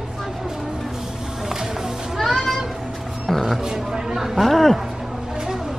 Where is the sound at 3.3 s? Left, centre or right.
Centre.